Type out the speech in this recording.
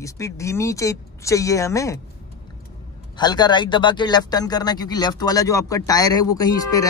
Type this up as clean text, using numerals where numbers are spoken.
Speed धीमी चाहिए हमें। हल्का राइट दबा के लेफ्ट टर्न करना, क्योंकि लेफ्ट वाला जो आपका टायर है वो कहीं इस पे।